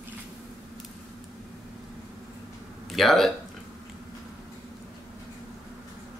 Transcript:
You got it?